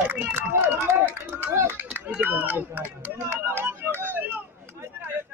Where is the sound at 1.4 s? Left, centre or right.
Right.